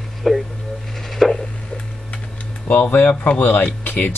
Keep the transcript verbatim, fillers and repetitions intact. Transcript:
Well, they are probably like kids.